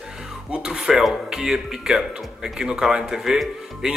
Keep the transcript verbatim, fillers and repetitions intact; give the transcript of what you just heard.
O troféu Kia Picanto, aqui no Carline T V,